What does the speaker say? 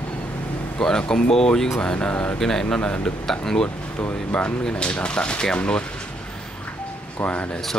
Gọi là combo chứ không phải là cái này nó là được tặng luôn. Tôi bán cái này là tặng kèm luôn. Quà để show.